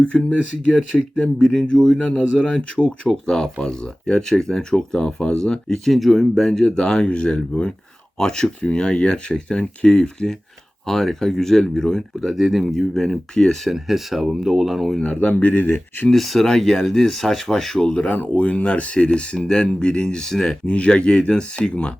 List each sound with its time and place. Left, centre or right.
0.1 s speech: centre
0.9 s speech: left
5.8 s speech: centre; by 7.7 s left
8.2 s speech: centre
12.3 s speech: centre
12.8 s speech: centre
13.7 s speech: centre
15.0 s speech: left
16.1 s speech: centre
17.7 s speech: centre
18.3 s speech: left; by 19.6 s centre
19.6 s speech: left
20.7 s speech: left